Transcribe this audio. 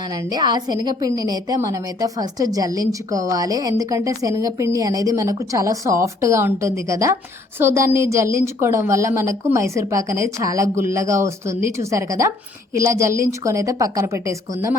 అండి. ఆ శనగపిండిని అయితే మనమైతే ఫస్ట్ జల్లించుకోవాలి. ఎందుకంటే శనగపిండి అనేది మనకు చాలా సాఫ్ట్గా ఉంటుంది కదా. సో దాన్ని జల్లించుకోవడం వల్ల మనకు మైసూర్ పాక్ అనేది చాలా గుల్లగా వస్తుంది. చూసారు కదా, ఇలా జల్లించుకొని అయితే పక్కన పెట్టేసుకుందాం.